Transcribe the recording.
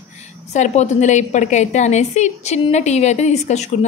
సరిపోతుందిలే ఇప్పటికైతే అనేసి చిన్న టీవీ అయితే తీసుకొచ్చుకున్నాను.